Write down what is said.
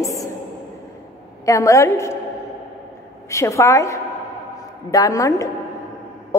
Emerald, sapphire, diamond.